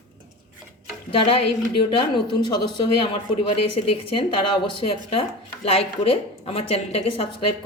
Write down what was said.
যারা এই ভিডিওটা নতুন সদস্য হয়ে আমার পরিবারে এসে দেখছেন, তারা অবশ্যই একটা লাইক করে আমার চ্যানেলটাকে সাবস্ক্রাইব।